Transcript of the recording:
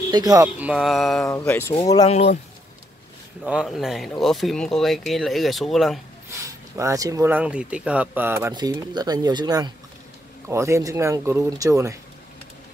Tích hợp mà gậy số vô lăng luôn. Đó này, nó có phím, có cái lẫy gậy số vô lăng. Và trên vô lăng thì tích hợp bàn phím rất là nhiều chức năng. Có thêm chức năng cruise control này.